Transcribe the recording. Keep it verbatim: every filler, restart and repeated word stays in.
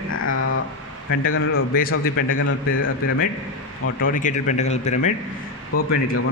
uh, pentagonal uh, base of the pentagonal pyramid or truncated pentagonal pyramid, perpendicular.